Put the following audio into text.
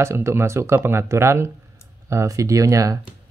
Untuk masuk ke pengaturan videonya.